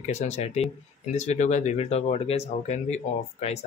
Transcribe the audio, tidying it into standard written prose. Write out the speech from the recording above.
Setting. In this video guys, we will talk about guys how can we off guys.